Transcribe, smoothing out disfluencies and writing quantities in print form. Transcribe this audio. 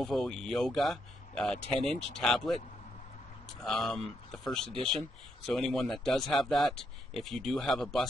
Yoga 10-inch tablet, the first edition. So anyone that does have that, if you do have a bus